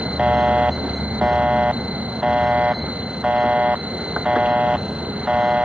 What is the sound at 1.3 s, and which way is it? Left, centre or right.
Buzzer, right.